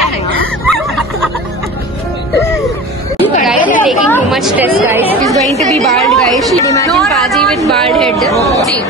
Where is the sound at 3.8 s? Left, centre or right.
Centre.